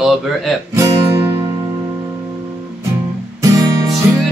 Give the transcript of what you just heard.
Over F.